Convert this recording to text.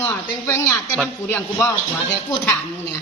เต็งเฟงยากแต่นำกูเลี้ยงกูบ่เอาผัวแท้ กูถามมึงเนี่ย